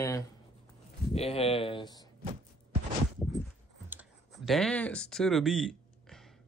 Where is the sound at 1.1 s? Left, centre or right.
Left.